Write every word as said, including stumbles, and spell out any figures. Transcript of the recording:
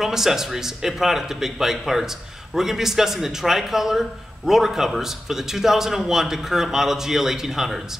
Chrome Accessories, a product of Big Bike Parts. We're going to be discussing the tricolor rotor covers for the two thousand one to current model G L eighteen hundreds.